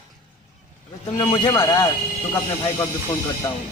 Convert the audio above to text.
अबे तुमने मुझे मारा, तो अपने भाई को अभी फोन करता हूँ।